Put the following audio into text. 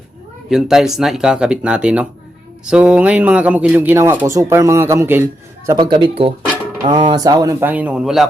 Yung tiles na ikakabit natin, no. So ngayon mga kamukil, yung ginawa ko, super mga kamukil, sa pagkabit ko, sa awa ng Panginoon, wala.